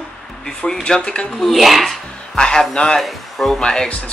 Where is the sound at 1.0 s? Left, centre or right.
Left.